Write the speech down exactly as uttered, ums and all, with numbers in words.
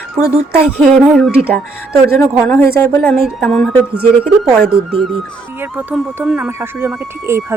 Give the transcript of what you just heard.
পুরো দুধটাই খেয়ে নেয় রুটিটা। তো ওর জন্য ঘন হয়ে যায় বলে আমি এমনভাবে ভিজিয়ে রেখে দিই, পরে দুধ দিয়ে দিই। বিয়ের প্রথম প্রথম আমার শাশুড়ি আমাকে ঠিক এইভাবে।